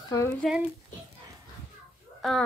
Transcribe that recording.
Frozen.